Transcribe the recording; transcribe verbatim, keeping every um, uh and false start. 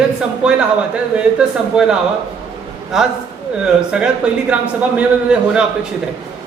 संपवायला हवा, त्या वेळेतच संपवायला हवा. आज अ, सगळ्यात पहिली ग्रामसभा मे मध्ये होणं अपेक्षित आहे.